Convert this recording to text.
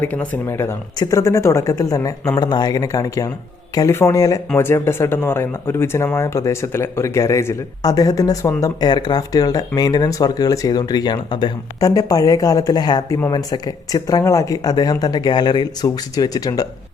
സിനിമയുടേതാണ്. ചിത്രത്തിന്റെ തുടക്കത്തിൽ തന്നെ നമ്മുടെ നായകനെ കാണിക്കുകയാണ്. കാലിഫോർണിയയിലെ മൊജേവ് ഡെസേർട്ട് എന്ന് പറയുന്ന ഒരു വിജനമായ പ്രദേശത്തിലെ ഒരു ഗാരേജിൽ അദ്ദേഹത്തിന്റെ സ്വന്തം എയർക്രാഫ്റ്റുകളുടെ മെയിന്റനൻസ് വർക്കുകൾ ചെയ്തുകൊണ്ടിരിക്കുകയാണ് അദ്ദേഹം. തന്റെ പഴയ കാലത്തിലെ ഹാപ്പി മൊമെന്റ്സ് ഒക്കെ ചിത്രങ്ങളാക്കി അദ്ദേഹം തന്റെ ഗാലറിയിൽ സൂക്ഷിച്ചു വെച്ചിട്ടുണ്ട്.